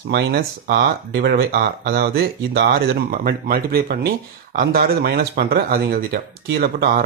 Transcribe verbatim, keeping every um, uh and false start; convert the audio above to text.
Minus R divide by R. அதாவது இந்த R இதை மல்டிப்ளை பண்ணி அந்த ஆர் இது மைனஸ் பண்ணுறேன், அது இங்கே எழுதிட்டேன். கீழே போட்டு ஆர்.